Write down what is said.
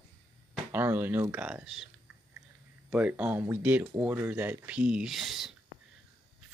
I don't really know, guys. But we did order that piece.